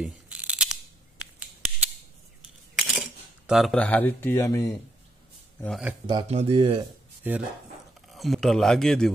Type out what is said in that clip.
তারপরে হাঁড়িটি আমি এক ঢাকনা দিয়ে এর মুখটা লাগিয়ে দিব।